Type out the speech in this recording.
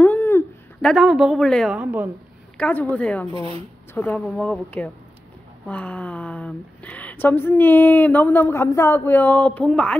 나도 한번 먹어볼래요. 한번 까줘보세요. 한번. 저도 한번 먹어볼게요. 와, 점수님 너무너무 감사하고요. 복 많이.